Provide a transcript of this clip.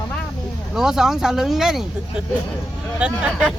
โล2 สลึงได้นี่